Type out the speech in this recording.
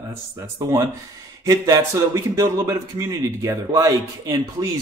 That's the one. Hit that so that we can build a little bit of community together. Like, and please